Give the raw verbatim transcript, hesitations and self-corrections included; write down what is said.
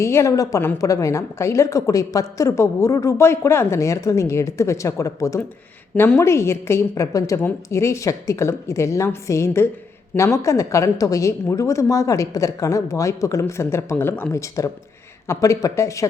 பெரிய அளவில் பணம் கூட வேணாம், கையில் இருக்கக்கூடிய பத்து ரூபாய் ஒரு ரூபாய் கூட அந்த நேரத்தில் நீங்கள் எடுத்து வச்சா கூட போதும். நம்முடைய இயற்கையும் பிரபஞ்சமும் இறை சக்திகளும் இதெல்லாம் சேர்ந்து நமக்கு அந்த கடன் தொகையை முழுவதுமாக அடைப்பதற்கான வாய்ப்புகளும் சந்தர்ப்பங்களும் அமைச்சு தரும். அப்படிப்பட்ட.